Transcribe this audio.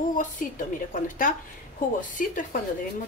Jugosito, mire, cuando está jugosito es cuando debemos.